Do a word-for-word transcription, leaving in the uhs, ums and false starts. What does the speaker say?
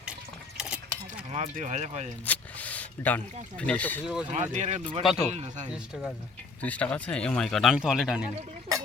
আমার দিয়ে ভাজা পাওয়া যায় না। ডান, ফিনিশ। আমার দিয়ে দুবার। কত? তিরিশ টাকা আছে। এ মাই গড, আমি তো অলরেডি আনিনি।